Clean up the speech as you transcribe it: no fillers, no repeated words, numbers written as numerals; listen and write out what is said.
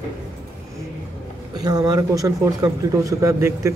यहाँ हमारा question fourth complete हो चुका है। अब देखते।